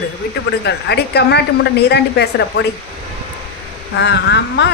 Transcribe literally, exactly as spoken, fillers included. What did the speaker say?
விட்டு விடுங்கள். அடி கம்நாட்டி முட்டை, நீ தாண்டி பேசுகிற பொடி. அம்மா.